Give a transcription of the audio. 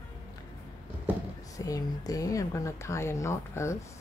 Same thing, I'm gonna tie a knot first.